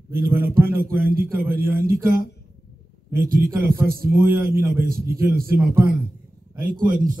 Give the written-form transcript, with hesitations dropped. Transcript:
Benye banapanda kuandika baliandika, mais tulikala fasi moya, mimi na baexpliquer, nasema hapana, haiko.